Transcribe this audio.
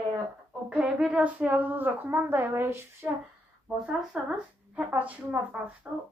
O P1 yazısı yazdığınızda kumandaya veya hiçbir şey basarsanız he açılmaz asla.